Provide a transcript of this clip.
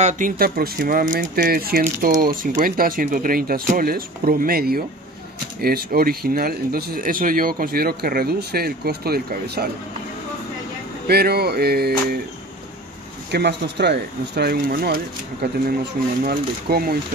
Tinta aproximadamente 150, 130 soles promedio, es original. Entonces eso yo considero que reduce el costo del cabezal. Pero, ¿qué más nos trae? Nos trae un manual. Acá tenemos un manual de cómo instalar.